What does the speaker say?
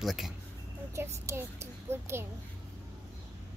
Licking. I'm just gonna keep licking.